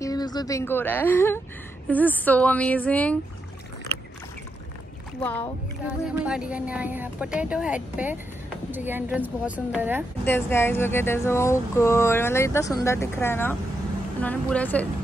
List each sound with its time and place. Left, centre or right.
0.0 s speech: centre
5.2 s speech: centre
10.2 s speech: centre